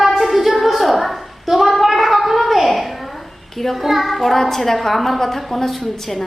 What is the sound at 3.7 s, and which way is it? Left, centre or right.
Child singing, centre.